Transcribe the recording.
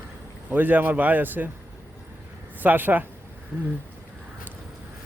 ওই যে আমার ভাই আছে, চাষা।